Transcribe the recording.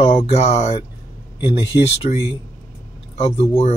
God in the history of the world.